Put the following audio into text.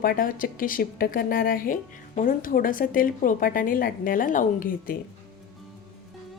पोळपाटावर चक्की शिफ्ट करणार आहे, म्हणून थोडंसं तेल पोळपाटाने लाटण्याला लावून घेते.